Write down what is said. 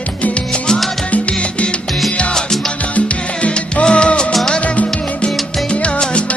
مارنگی دیم تئی یاد منا کیت۔ او مارنگی دیم تئی یاد